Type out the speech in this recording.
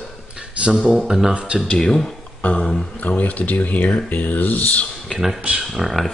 Simple enough to do. All we have to do here is connect our